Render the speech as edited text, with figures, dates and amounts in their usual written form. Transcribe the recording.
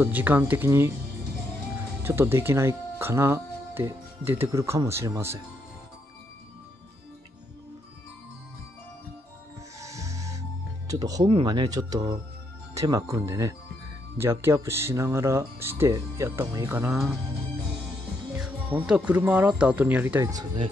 時間的にちょっとできないかなって出てくるかもしれません。ちょっと本がね、ちょっと手間組んでね、ジャッキアップしながらしてやった方がいいかな。本当は車洗った後にやりたいんですよね。